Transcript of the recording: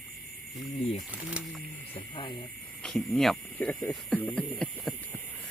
เงียบ สบายครับ เงียบ